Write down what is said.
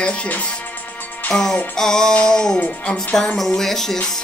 Oh, oh, I'm spermalicious.